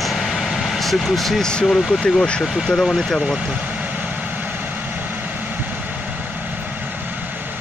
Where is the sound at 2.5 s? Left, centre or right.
Centre.